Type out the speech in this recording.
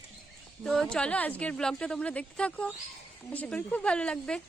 তো চলো আজকের ব্লগটা তোমরা দেখতে থাকো, আশা করি খুব ভালো লাগবে।